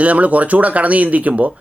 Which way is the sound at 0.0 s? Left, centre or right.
Right.